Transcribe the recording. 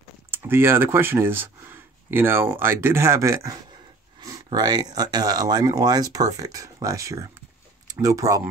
The question is, you know, I did have it right, alignment-wise, perfect last year. No problem.